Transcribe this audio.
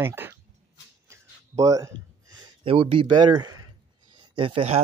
But it would be better if it had.